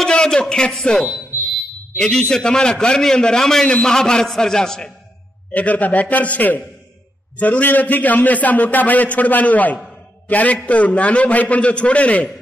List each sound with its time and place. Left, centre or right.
0.0 s a man's voice: centre
5.5 s a man's voice: left